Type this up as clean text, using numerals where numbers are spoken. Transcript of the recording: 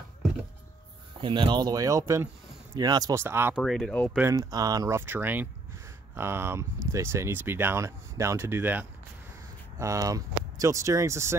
And then all the way open. You're not supposed to operate it open on rough terrain. They say it needs to be down to do that. Tilt steering's the